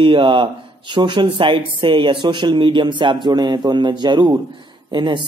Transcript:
Social site से या social medium से आप जुड़े हैं तो उनमें जरूर इन्हें।